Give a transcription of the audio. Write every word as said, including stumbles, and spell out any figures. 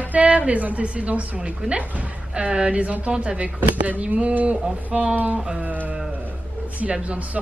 Les antécédents si on les connaît, euh, les ententes avec autres animaux, enfants, euh, s'il a besoin de sortir.